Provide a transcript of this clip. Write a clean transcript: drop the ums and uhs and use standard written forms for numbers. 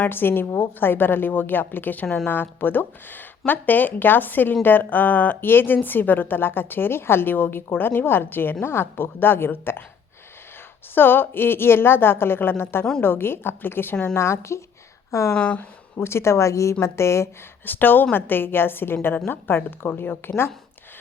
ಮಾಡಿಸಿ ನೀವು ಸೈಬರಲ್ಲಿ ಹೋಗಿ ಅಪ್ಲಿಕೇಶನನ್ನು ಹಾಕ್ಬೋದು. ಮತ್ತು gas cylinder agency ಬರುತ್ತಲ್ಲ ಕಚೇರಿ, ಅಲ್ಲಿ ಹೋಗಿ ಕೂಡ ನೀವು ಅರ್ಜಿಯನ್ನು ಹಾಕಬಹುದಾಗಿರುತ್ತೆ. ಸೊ ಈ ಎಲ್ಲ ದಾಖಲೆಗಳನ್ನು ತಗೊಂಡೋಗಿ ಅಪ್ಲಿಕೇಶನನ್ನು ಹಾಕಿ ಉಚಿತವಾಗಿ ಮತ್ತು ಸ್ಟೌವ್ ಮತ್ತು ಗ್ಯಾಸ್ ಸಿಲಿಂಡರನ್ನು ಪಡೆದುಕೊಳ್ಳಿ, ಓಕೆನಾ?